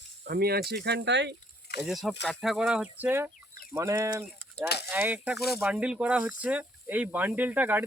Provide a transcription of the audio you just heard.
আমি আছি এখানটায়, এই যে সব কাঠা করা হচ্ছে, মানে এক একটা করে বান্ডিল করা হচ্ছে। এই বান্ডিলটা গাড়ি।